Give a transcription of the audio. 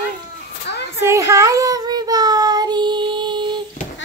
Say hi, everybody.